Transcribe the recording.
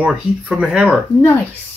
More heat from the hammer. Nice.